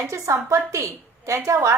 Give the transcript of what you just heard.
त्यांची संपत्ती त्यांच्या.